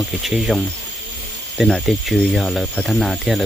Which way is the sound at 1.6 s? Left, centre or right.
Centre.